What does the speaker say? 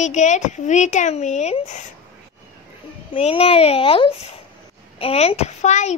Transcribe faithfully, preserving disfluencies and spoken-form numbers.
We get vitamins, minerals and fiber.